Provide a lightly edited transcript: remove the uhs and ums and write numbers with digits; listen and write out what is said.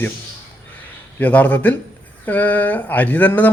യഥാർത്ഥത്തിൽ അരി തന്നെ.